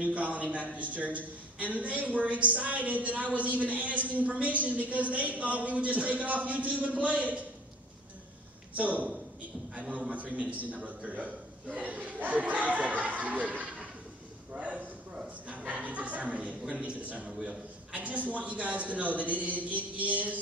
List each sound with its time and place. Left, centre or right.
0.0 s a man's voice: right
8.7 s a man's voice: right